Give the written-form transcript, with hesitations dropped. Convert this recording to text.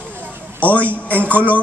Hoy en Colombia.